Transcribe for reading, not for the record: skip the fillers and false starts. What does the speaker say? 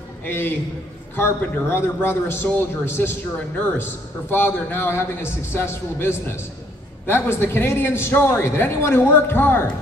A carpenter, her other brother a soldier, her sister a nurse, her father now having a successful business. That was the Canadian story, that anyone who worked hard.